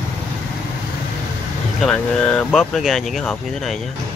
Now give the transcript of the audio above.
Các bạn bóp nó ra những cái hộp như thế này nhé.